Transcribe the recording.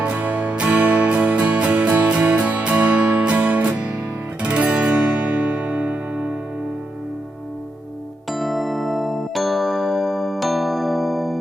(no speech)